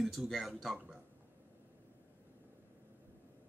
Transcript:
The two guys we talked about.